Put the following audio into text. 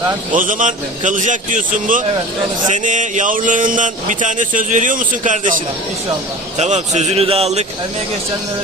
O zaman kalacak diyorsun bu. Evet, kalacak. Seneye yavrularından bir tane söz veriyor musun kardeşim? İnşallah. Tamam, sözünü de aldık. Emeği geçenlere.